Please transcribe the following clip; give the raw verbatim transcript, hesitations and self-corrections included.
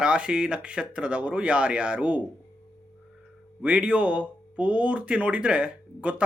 ರಾಶಿ ನಕ್ಷತ್ರದವರು ಯಾರ್ಯಾರು? ವಿಡಿಯೋ ಪೂರ್ತಿ ನೋಡಿದರೆ ಗೊತ್ತಾಗುತ್ತೆ.